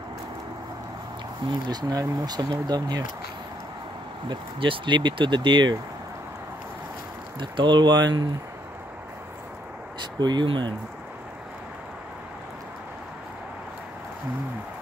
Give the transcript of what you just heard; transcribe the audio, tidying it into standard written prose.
There's another more, some more down here. But just leave it to the deer. The tall one is for human.